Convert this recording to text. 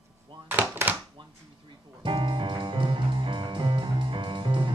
1, 2, 1, 2, 3, 4.